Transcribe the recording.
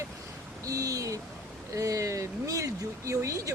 І мільдю, і оїдіум.